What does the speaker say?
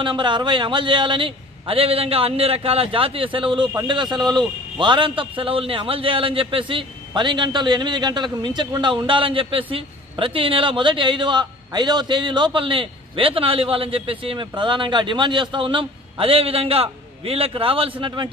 Number 60 అమలు చేయాలని, అదేవిధంగా అన్ని రకాల జాతీయ సెలవులు, పండుగ సెలవులు, వారాంతపు సెలవుల్ని అమలు చేయాలని చెప్పేసి, పని గంటలు 8 గంటలకు మించకుండా ఉండాలని చెప్పేసి, ప్రతి నెల మొదటి 5వ తేదీ లోపలనే వేతనాలు ఇవ్వాలని చెప్పేసి మేము ప్రధానంగా డిమాండ్ చేస్తూ ఉన్నాం. అదేవిధంగా వీళ్ళకి రావాల్సినటువంటి